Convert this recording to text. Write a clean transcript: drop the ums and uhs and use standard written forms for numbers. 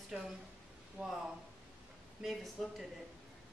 Stone wall. Mavis looked at it.